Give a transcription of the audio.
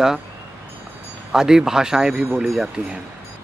आदि भाषाएं भी बोली जाती हैं।